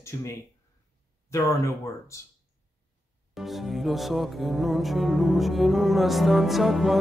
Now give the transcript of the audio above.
To me. There are no words. Sì, lo so che non c'è luce in una stanza.